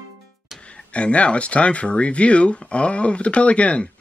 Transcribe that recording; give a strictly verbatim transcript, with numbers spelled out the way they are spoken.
And now it's time for a review of the Pelican.